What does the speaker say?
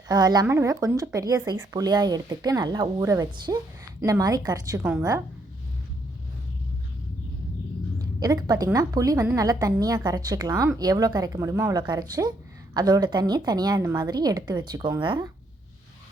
லெமனை விட கொஞ்சம் பெரிய சைஸ் புளியாக எடுத்துக்கிட்டு நல்லா ஊற வச்சு இந்த மாதிரி கரைச்சிக்கோங்க. எதுக்கு பார்த்திங்கன்னா புளி வந்து நல்லா தண்ணியாக கரைச்சிக்கலாம். எவ்வளோ கரைக்க முடியுமோ அவ்வளோ கரைச்சி அதோட தண்ணியை தனியாக இந்த மாதிரி எடுத்து வச்சுக்கோங்க.